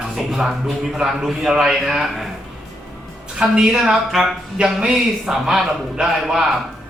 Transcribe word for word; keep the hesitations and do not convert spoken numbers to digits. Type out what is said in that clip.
ทรงพลังดูมีพลังดูมีอะไรนะฮะ อ่า คันนี้นะครับ ครับ ยังไม่สามารถระบุได้ว่า